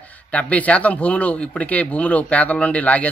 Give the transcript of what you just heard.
70% భూములు ఇప్పటికే భూములు పేదల నుండి లాగే.